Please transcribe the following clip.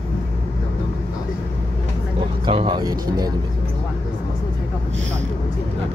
哇，刚好也停在这边。